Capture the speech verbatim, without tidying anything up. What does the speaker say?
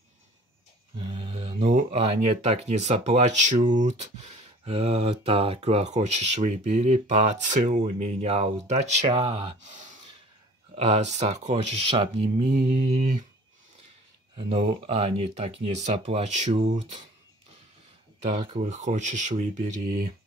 Э, ну, они так не заплачут. Э, так, а хочешь, выбери, поцелуй меня, удача. А захочешь, обними. Ну, они так не заплачут. Так вы хочешь, выбери.